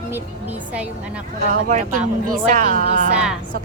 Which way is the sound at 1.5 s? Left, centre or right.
Right.